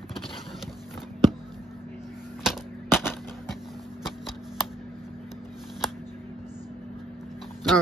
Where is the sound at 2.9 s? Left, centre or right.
Centre.